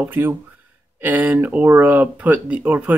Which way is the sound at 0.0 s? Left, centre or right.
Right.